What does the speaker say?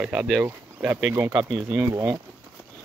Já deu, já pegou um capinzinho bom.